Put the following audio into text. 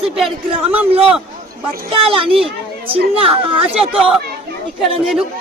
గ్రామంలో బతకాలని చిన్న ఆశతో ఇక్కడ నేను.